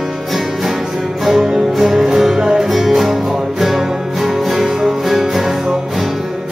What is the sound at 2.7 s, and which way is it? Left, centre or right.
Music, centre.